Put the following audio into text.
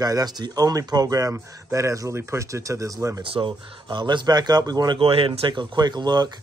That's the only program that has really pushed it to this limit. So let's back up. We want to go ahead and take a quick look.